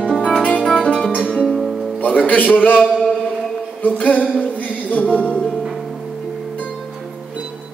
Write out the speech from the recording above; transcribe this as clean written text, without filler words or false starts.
¿Para qué llorar lo que he perdido?